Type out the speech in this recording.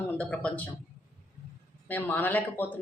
ఉందో ప్రపంచం. మేము మానలేకపోతున్నాం.